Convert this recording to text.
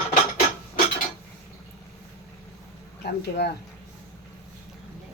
காமிக்கவா?